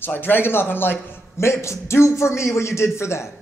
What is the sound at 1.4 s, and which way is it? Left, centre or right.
A man's voice, left.